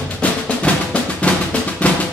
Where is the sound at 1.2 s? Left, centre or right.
Left.